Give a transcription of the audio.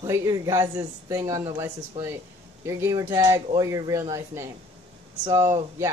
Put your guys' thing on the license plate, your gamer tag, or your real life name. So, yeah.